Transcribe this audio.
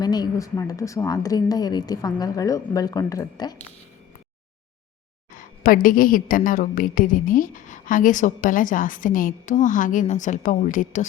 Use ಮಾಡೋದು. So ಅದರಿಂದ ಈ ರೀತಿ ಫಂಗಲ್ಗಳು ಬಳ್ಕೊಂಡಿರುತ್ತೆ. ಪಡ್ಡಿಗೆ ಹಿಟ್ಟನ್ನು ರುಬ್ಬಿಟ್ಟಿದ್ದೀನಿ. ಹಾಗೆ ಸೊಪ್ಪೆಲ್ಲ ಜಾಸ್ತಿನೇ ಇತ್ತು, ಹಾಗೆ ಇನ್ನೊಂದು ಸ್ವಲ್ಪ ಉಳಿದಿತ್ತು.